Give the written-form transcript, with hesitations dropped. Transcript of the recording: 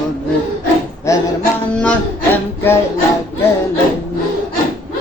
রে। প্রেমের মানুষ প্রেম খেলা খেলে।